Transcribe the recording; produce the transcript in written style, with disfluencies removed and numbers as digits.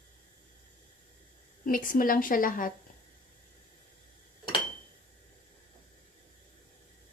Mix mo lang siya lahat.